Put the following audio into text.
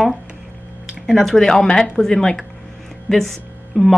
And that's where they all met, was in like this mall.